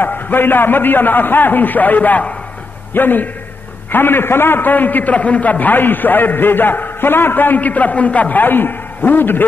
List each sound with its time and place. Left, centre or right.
0.0 s a man's voice: left